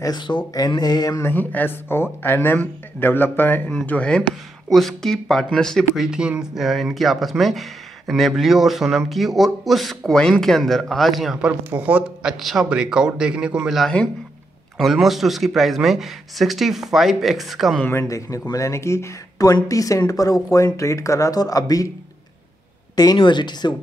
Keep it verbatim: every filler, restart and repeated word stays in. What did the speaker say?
S O N A M नहीं, S O N M development जो है उसकी पार्टनरशिप हुई थी इन, इनकी आपस में, नेबलियो और सोनम की। और उस कॉइन के अंदर आज यहाँ पर बहुत अच्छा ब्रेकआउट देखने को मिला है। ऑलमोस्ट उसकी प्राइस में sixty five x का मूवमेंट देखने को मिला, यानी कि ट्वेंटी सेंट पर वो कॉइन ट्रेड कर रहा था और अभी ten U S D T से।